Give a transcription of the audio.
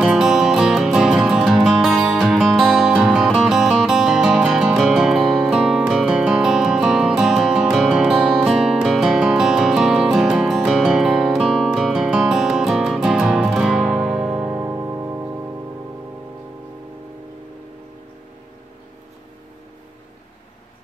(no speech)